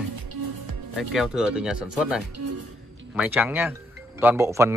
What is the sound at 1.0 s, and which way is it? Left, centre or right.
A man's voice, centre.